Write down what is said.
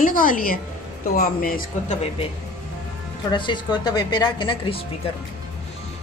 लगा लिया तो अब मैं इसको तवे पे थोड़ा सा इसको तवे पे रख के ना क्रिस्पी करूँ।